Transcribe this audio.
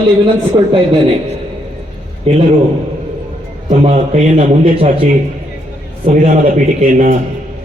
ವಿನಂತಿಸಿಕೊಳ್ತಾ ಇದ್ದೇನೆ. ಎಲ್ಲರೂ ತಮ್ಮ ಕೈಯನ್ನ ಮುಂದೆ ಚಾಚಿ ಸಂವಿಧಾನದ ಪೀಠಿಕೆಯನ್ನ.